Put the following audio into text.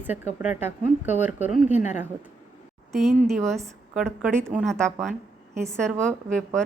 कपडा टाकून कवर करून घेणार आहोत. 3 दिवस कडकडीत उन्हात आपण हे सर्व वेपर.